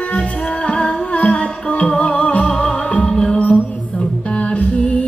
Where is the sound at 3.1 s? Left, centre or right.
Centre.